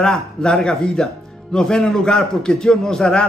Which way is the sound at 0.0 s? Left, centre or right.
Centre.